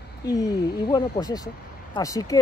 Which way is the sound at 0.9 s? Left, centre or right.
Centre.